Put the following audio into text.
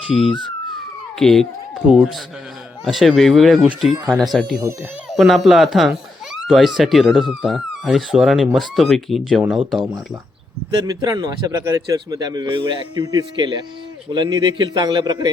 चीज, cake, fruits अशा वेगवेगळ्या गोष्टी खाण्यासाठी होत्या. पण आपला अथांग टॉईससाठी रडत होता आणि स्वराने मस्तपैकी जेवणावर ताव मारला. तर मित्रांनो, अशा प्रकारे चर्चमध्ये आम्ही वेगवेगळ्या ॲक्टिव्हिटीज केल्या. मुलांनी देखील चांगल्या प्रकारे.